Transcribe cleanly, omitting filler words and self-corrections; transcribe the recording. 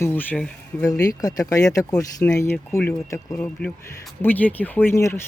Дуже велика така. Я також з неї кулю таку роблю. Будь-які хвойні